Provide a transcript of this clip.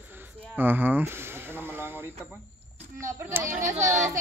Ajá. ¿Por qué no me lo dan ahorita, pues? No, porque eso.